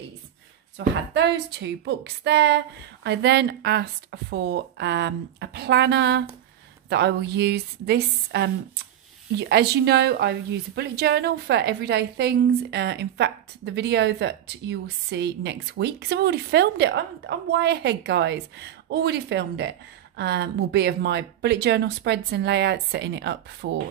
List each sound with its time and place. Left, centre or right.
0.7 s a woman's voice: right